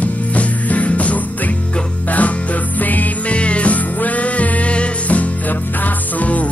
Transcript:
So think about the famous words the apostle.